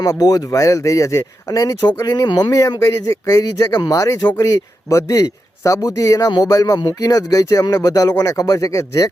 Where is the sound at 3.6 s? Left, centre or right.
Left.